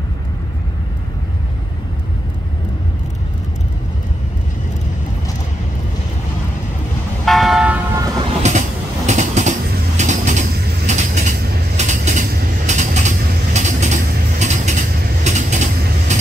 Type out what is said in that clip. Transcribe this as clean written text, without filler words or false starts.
(no speech)